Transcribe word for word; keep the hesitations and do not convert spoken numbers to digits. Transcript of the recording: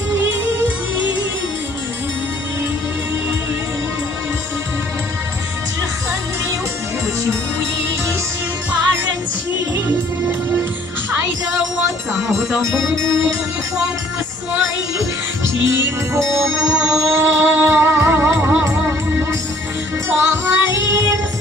只恨你无情无义，一心把人欺，害得我朝朝暮暮黄不碎苹果。快。